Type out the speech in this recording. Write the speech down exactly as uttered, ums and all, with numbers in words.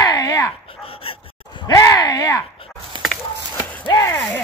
Yeah. Yeah. Yeah.